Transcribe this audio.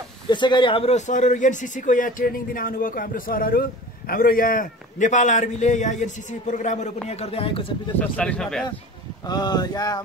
यसै गरी हाम्रो सरहरू एनसिसीको यहाँ ट्रेनिङ दिन आउनुभएको हाम्रो सरहरू, हाम्रो यहाँ नेपाल आर्मीले यहाँ एनसिसी प्रोग्रामहरू पनि यहाँ गर्दै आएको छ विगत वर्षहरूबाट। यहाँ।